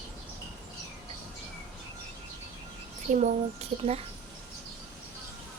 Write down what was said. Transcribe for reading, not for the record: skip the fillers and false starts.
4 โมงลงคลิปนะ